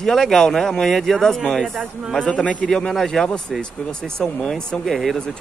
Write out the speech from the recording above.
Dia legal, né? Amanhã é Dia das Mães. Mas eu também queria homenagear vocês, porque vocês são mães, são guerreiras. Eu te